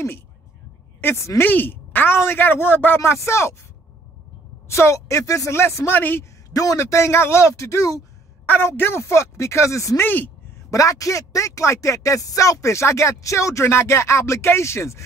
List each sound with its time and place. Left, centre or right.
1.0 s speech: left
1.4 s speech: left
4.6 s speech: left
6.5 s speech: left
8.5 s speech: left
10.0 s speech: left
10.7 s speech: left